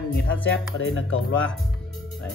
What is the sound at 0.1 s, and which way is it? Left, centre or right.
Speech, left.